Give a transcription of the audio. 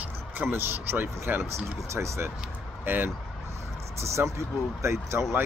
Coming straight from cannabis, and you can taste that. And to some people, they don't like.